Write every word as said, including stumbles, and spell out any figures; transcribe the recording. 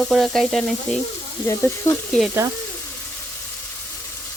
করে কাইটা নিছি, যেহেতু শুটকি এটা।